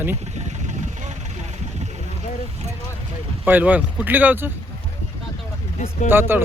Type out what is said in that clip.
आणि पैलवान कुठली गावचं? तातड.